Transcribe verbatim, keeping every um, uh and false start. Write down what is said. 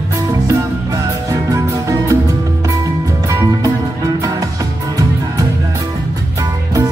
Samba, je.